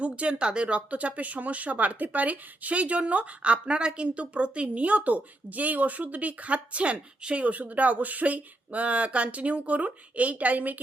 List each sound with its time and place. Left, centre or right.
0.0 s speech: right